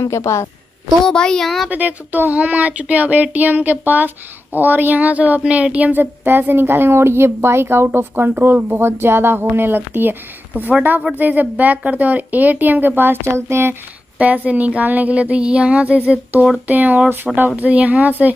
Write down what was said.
के पास। तो भाई यहाँ पे देख सकते हो हम आ चुके हैं अब एटीएम के पास और यहाँ से अपने एटीएम से पैसे निकालेंगे। और ये bike out of control बहुत ज़्यादा होने लगती है, तो फटाफट से इसे बैक करते हैं और एटीएम के पास चलते हैं पैसे निकालने के लिए। तो यहाँ से इसे तोड़ते हैं और फटाफट से यहाँ से।